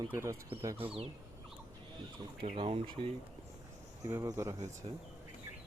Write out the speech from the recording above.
আপনাদের আজকে দেখাবো যে একটা রাউন্ড সিঁড়ি কীভাবে করা হয়েছে।